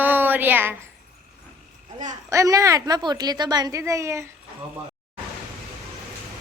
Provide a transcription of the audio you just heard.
મોર્યા. એમના હાથમાં પોટલી તો બાંધી દઈએ.